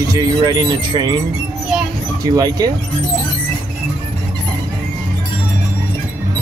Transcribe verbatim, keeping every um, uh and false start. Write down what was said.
Are you riding a train? Yeah. Do you like it? Yeah.